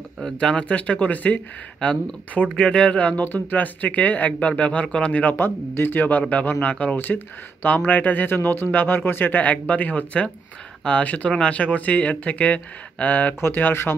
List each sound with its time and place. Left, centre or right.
0.2 s speech: centre
5.3 s speech: left